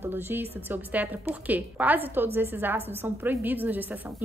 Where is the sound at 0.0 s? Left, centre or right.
Centre.